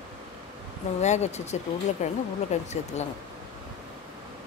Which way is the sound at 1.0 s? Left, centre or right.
Left.